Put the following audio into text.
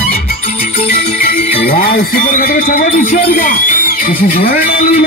Wow, super గట్టిగా చప్పట్లు ఇచ్చారుగా. This is one and only.